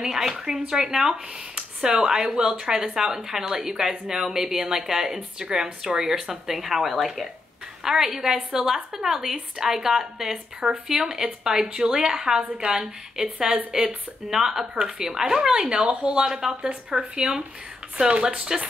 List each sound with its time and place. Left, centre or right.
0.0 s a woman's voice: centre